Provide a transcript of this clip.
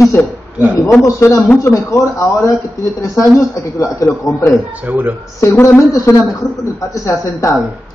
Dice, mi bombo suena mucho mejor ahora que tiene 3 años a que lo compré. Seguro. Seguramente suena mejor porque el parche se ha sentado.